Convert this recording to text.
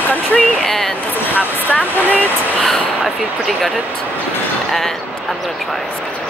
Country and doesn't have a stamp on it. I feel pretty gutted and I'm gonna try speaking.